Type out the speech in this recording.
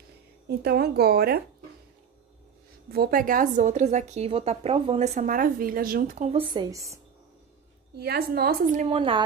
Então agora, vou pegar as outras aqui e vou estar provando essa maravilha junto com vocês. E as nossas limonadas.